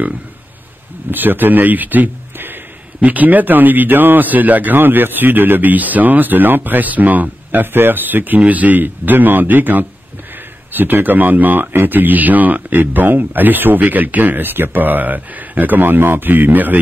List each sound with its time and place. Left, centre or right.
1.1 s a man's voice: right